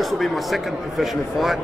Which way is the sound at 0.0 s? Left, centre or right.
Centre.